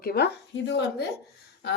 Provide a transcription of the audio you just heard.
ஓகேவா? இது வந்து